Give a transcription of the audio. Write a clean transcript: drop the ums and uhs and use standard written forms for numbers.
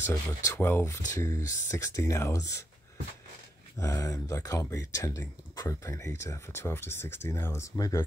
Over 12 to 16 hours, and I can't be tending a propane heater for 12 to 16 hours. Maybe I